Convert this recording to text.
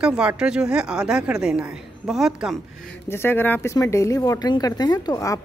Water जो है आधा कर देना है, बहुत कम। जैसे अगर आप इसमें डेली वाटरिंग करते हैं तो आप